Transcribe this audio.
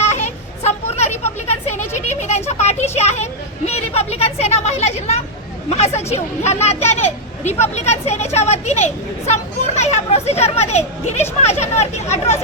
आहे. संपूर्ण Republican सेनेची team ही त्यांच्या पाठीशी आहे. मी रिपब्लिकन सेना महिला जिल्हा महासचिव ह्या नात्याने रिपब्लिकन सेनेच्या वतीने संपूर्ण ह्या प्रोसिजरमध्ये गिरीश महाजनवरती.